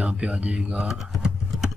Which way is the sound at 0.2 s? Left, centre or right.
Right.